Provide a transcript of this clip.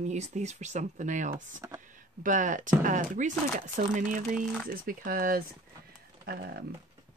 Use these for something else. But the reason I got so many of these is because